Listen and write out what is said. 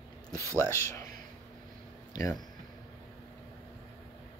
The flesh. Yeah.